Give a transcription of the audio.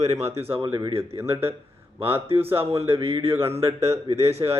വരെ മാത്യു സാമുവലിന്റെ വീഡിയോ എത്തി. എന്നിട്ട് മാത്യു സാമുവലിന്റെ വീഡിയോ കണ്ടിട്ട് വിദേശകാര്യ